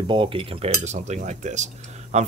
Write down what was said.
Bulky compared to something like this.